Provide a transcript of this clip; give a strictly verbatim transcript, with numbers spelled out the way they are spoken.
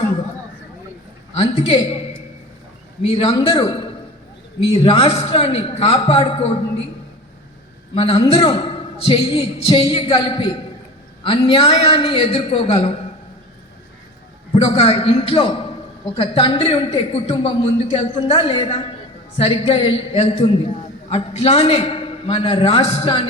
అందుకే మీరందరూ మీ రాష్ట్రాన్ని కాపాడుకోండి. మనందరం చెయ్యి చెయ్యి కలిపి అన్యాయాన్ని ఎదుర్కోగలం. ఇప్పుడు ఒక ఇంట్లో ఒక తండ్రి ఉంటే కుటుంబం ముందుకెళ్తుందా లేదా? సరిగ్గా వెల్- వెళ్తుంది. అట్లానే మన రాష్ట్రాన్ని.